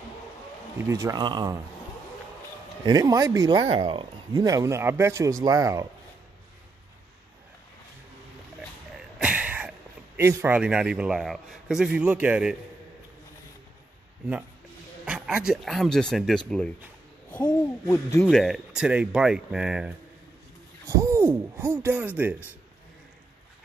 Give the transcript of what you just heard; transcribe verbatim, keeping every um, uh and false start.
He be dry, uh-uh. And it might be loud. You never know. I bet you it's loud. It's probably not even loud. 'Cause if you look at it, no, I, I just, I'm just in disbelief. Who would do that to their bike, man? Who? Who does this?